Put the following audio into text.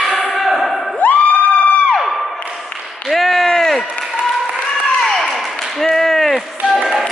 Yay! Yay!